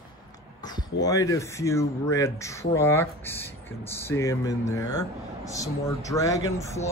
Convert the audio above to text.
Quite a few red trucks. You can see them in there. Some more dragonflies.